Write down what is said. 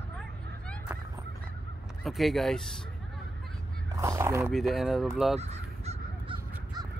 Okay guys, this is gonna be the end of the vlog.